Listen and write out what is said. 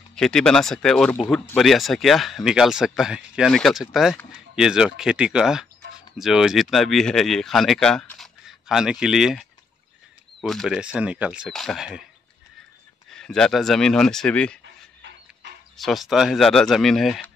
खेती बना सकता है और बहुत बढ़िया सा क्या निकाल सकता है, क्या निकाल सकता है, ये जो खेती का जो जितना भी है ये खाने के लिए बहुत बढ़िया से निकाल सकता है। ज़्यादा ज़मीन होने से भी सस्ता है, ज़्यादा ज़मीन है।